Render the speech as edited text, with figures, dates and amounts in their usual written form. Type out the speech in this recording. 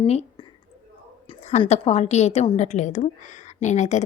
అంత క్వాలిటీ అయితే ఉండట్లేదు. నేనైతే అది.